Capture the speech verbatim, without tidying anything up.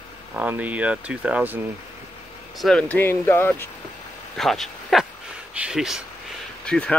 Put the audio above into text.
On the uh, two thousand seventeen Dodge, Dodge, jeez, two thousand.